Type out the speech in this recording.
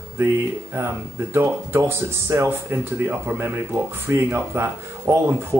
the DOS itself into the upper memory block, freeing up that all-important.